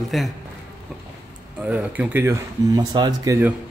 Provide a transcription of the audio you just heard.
चलते हैं क्योंकि जो मसाज के जो।